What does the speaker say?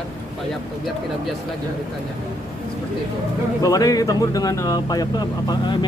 Pak Yapto biar tidak bias lagi beritanya. Seperti itu. Bapak ini ketemu dengan Pak Yapto, apa?